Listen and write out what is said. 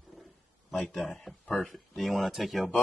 Like that. Perfect. Then you want to take your bow.